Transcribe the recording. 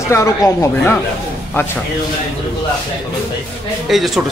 আরো কম হবে না? আচ্ছা, এই যে ছোট।